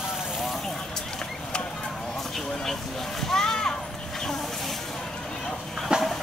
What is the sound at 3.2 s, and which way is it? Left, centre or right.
Speech, centre.